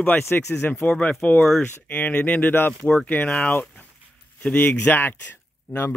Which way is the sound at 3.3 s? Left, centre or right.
Centre.